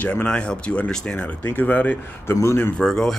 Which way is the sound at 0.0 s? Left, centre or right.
Left.